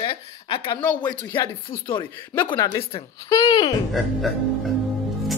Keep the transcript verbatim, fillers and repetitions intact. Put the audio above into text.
Eh? I cannot wait to hear the full story. Make una listen. Hmm.